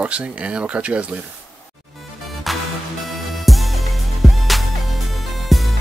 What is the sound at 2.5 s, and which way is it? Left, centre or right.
Music, centre.